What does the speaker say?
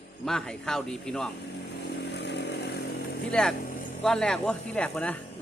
มาให้ข่าวดีพี่น้อง ที่แรกก้อนแรกวะที่แรกวะนะ